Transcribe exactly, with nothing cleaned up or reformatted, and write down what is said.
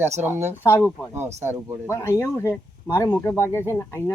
આશ્રમને સારું પડે. હા, સારું પડે. પણ અહીંયા શું છે, મારે મોટે ભાગે છે ને અહીંના.